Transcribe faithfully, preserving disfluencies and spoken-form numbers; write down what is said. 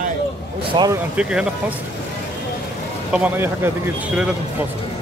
أسعار الانتيكه هنا في مصر، طبعا اي حاجة هتيجي تشتريها لازم تفاصل.